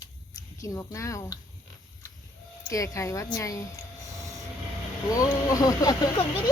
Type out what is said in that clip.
กินหมกนาว แก้ไขหวัดใหญ่ โอ้ อยากเป็นคนไม่